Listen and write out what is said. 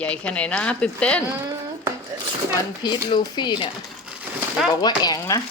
ใหญ่แค่ไหนนะตื่นเต้น วันพีซลูฟี่เนี่ย อย่าบอกว่าแองนะ